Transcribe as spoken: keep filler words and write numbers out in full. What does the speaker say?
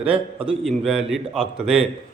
ಅದು ಇನ್ವ್ಯಾಲಿಡ್ ಆಗ್ತದೆ.